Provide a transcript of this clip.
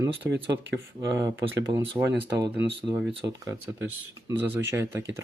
90%, після балансування стало 92%. Це, тобто, зазвичай так і.